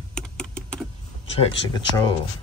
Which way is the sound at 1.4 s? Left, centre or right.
Centre.